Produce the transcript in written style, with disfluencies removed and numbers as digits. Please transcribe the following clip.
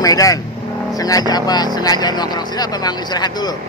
Medan. Sengaja apa? Sengaja nongkrong sini apa emang istirahat dulu?